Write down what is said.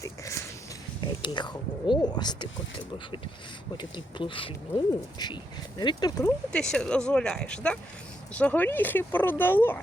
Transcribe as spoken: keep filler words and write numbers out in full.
Який хвостик у тебе, хоч отакий пишнючий. Навіть торкнутися дозволяєш, да? За горіхи продала.